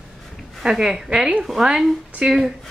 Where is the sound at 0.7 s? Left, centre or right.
Centre.